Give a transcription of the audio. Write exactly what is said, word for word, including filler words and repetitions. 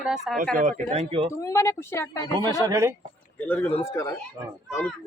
ಸಹಕಾರ ಕೊಟ್ಟಿದ್ದಾರೆ. Thank you. ತುಂಬಾನೇ ಖುಷಿ ಆಗ್ತಾ ಇದೆ. ಭೂಮೇಶ್ ಸರ್, ಹೇಳಿ. ಎಲ್ಲರಿಗೂ ನಮಸ್ಕಾರ. ತಾಲೂಕು.